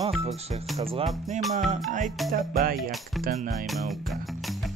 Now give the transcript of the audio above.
וכשחזרה פנימה הייתה בעיה קטנה עם העוגה.